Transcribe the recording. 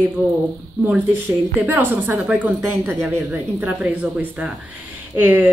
Avevo molte scelte, però sono stata poi contenta di aver intrapreso questa.